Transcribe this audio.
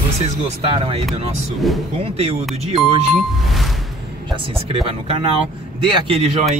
Vocês gostaram aí do nosso conteúdo de hoje? Já se inscreva no canal, dê aquele joinha.